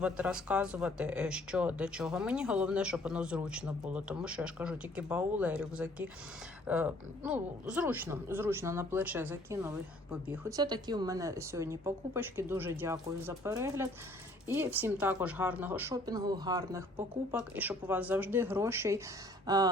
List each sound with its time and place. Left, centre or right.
0.0 s a woman's voice: centre